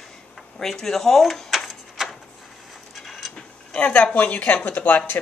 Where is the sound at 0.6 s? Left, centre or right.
Centre.